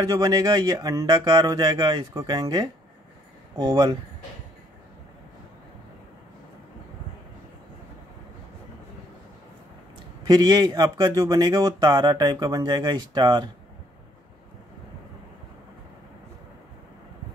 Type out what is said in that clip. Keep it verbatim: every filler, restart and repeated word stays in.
जो बनेगा ये अंडाकार हो जाएगा, इसको कहेंगे ओवल। फिर ये आपका जो बनेगा वो तारा टाइप का बन जाएगा, स्टार।